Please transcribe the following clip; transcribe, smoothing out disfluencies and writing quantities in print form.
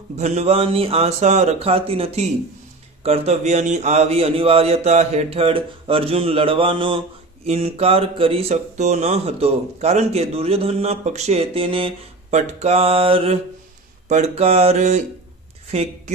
ભણવાની આશા રખાતી નથી. કર્તવ્યની આવી અનિવાર્યતા હેઠળ અર્જુન લડવાનો ઇનકાર કરી શકતો ન હતો, કારણ કે દુર્યોધનના પક્ષે તેને પડકાર ફેંક્યો.